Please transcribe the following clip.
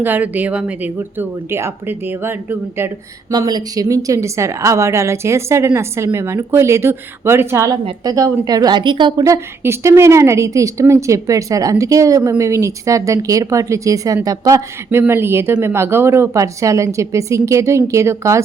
గారు దేవా మీద ఎగురుతూ ఉంటే అప్పుడే దేవా అంటూ ఉంటాడు, మమ్మల్ని క్షమించండి సార్, ఆ వాడు అలా చేస్తాడని అస్సలు మేము అనుకోలేదు, వాడు చాలా మెత్తగా ఉంటాడు, అది కాకుండా ఇష్టమేనా అని అడిగితే ఇష్టమని చెప్పాడు సార్, అందుకే మేము ఈ నిశ్చితార్థానికి ఏర్పాట్లు చేశాం తప్ప మిమ్మల్ని ఏదో మేము అగౌరవపరచాలని చెప్పేసి ఇంకేదో ఇంకేదో కాదు.